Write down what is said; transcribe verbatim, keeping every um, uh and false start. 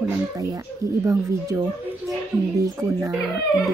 Ko lang taya. Yung ibang video, hindi ko na, hindi.